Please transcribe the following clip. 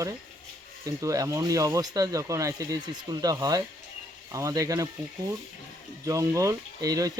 কিন্তু এমনই অবস্থা, যখন আইসিডিএস স্কুলটা হয়, আমাদের এখানে পুকুর, জঙ্গল এই রয়েছে।